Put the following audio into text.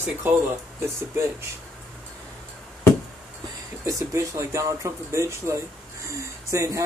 Cola, it's a bitch. It's a bitch like Donald Trump, a bitch, like saying.